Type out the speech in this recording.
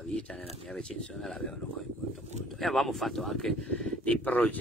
Vita, nella mia recensione l'avevano coinvolto molto e avevamo fatto anche dei progetti.